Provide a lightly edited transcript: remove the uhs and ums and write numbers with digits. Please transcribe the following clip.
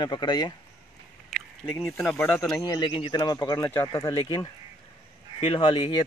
पकड़ा ये, लेकिन इतना बड़ा तो नहीं है, लेकिन जितना मैं पकड़ना चाहता था, लेकिन फ़िलहाल यही है।